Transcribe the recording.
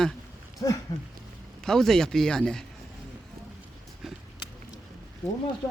Pauza yapıyor yani. Olmazsa.